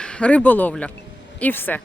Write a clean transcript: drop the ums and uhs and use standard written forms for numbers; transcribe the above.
Риболовля. І все.